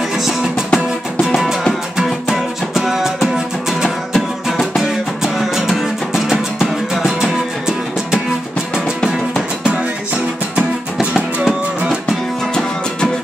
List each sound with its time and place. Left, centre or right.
0.2 s music: centre
2.0 s music: centre
4.1 s music: centre
11.4 s music: centre